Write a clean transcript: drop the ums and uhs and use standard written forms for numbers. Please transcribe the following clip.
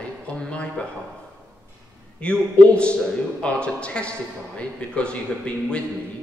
On my behalf. You also are to testify because you have been with me.